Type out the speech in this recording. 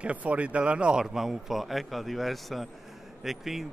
Che è fuori dalla norma un po', ecco, diverso. E quindi.